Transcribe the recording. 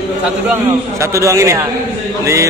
Satu doang. Satu doang ini. Iya. Di